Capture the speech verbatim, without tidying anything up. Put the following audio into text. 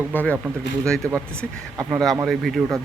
ভাবে আপনাদেরকে বোঝাইতে পারতেছি। আপনারা আমার এই ভিডিওটা।